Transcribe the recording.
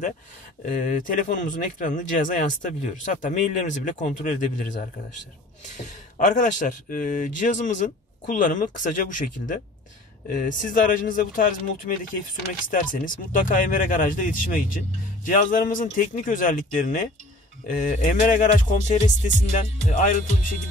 Telefonumuzun ekranını cihaza yansıtabiliyoruz. Hatta maillerimizi bile kontrol edebiliriz arkadaşlar. Arkadaşlar, cihazımızın kullanımı kısaca bu şekilde. Siz de aracınızda bu tarz multimedya keyfi sürmek isterseniz mutlaka EMR Garaj'da iletişime geçin. Cihazlarımızın teknik özelliklerini emrgaraj.com.tr sitesinden ayrıntılı bir şekilde